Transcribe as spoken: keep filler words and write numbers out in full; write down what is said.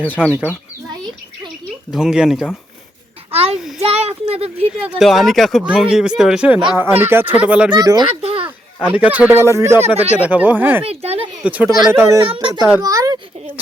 হচ্ছে আনিকা, ঢঙ্গি আনিকা। আর যাই আপনাদের ভিডিও। তো আনিকা খুব ঢঙ্গি, বুঝতে পেরেছেন? আ- আনিকা ছোটবেলার ভিডিও, আনিকা ছোটবেলার ভিডিও আপনাদেরকে দেখাবো। হ্যাঁ, তো ছোটবেলায় তাদের তার।